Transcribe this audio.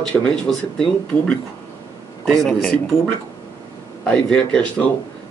Praticamente você tem um público. Tendo esse público, aí vem a questão.